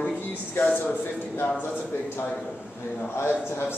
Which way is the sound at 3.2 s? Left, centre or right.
Left.